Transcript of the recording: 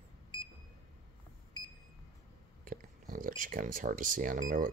Okay, that was actually kind of hard to see on them.